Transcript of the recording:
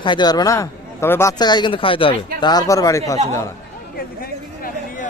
খাইতে পারবে না, তবে বাচ্চা গাই কিন্তু খাইতে হবে, তারপর বাড়ি খাওয়া চিন্তা ভাবনা।